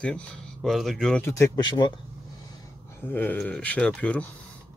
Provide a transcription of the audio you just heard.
Bu arada görüntü tek başıma şey yapıyorum.